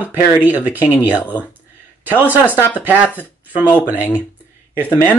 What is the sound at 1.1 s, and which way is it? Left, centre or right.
Speech, centre.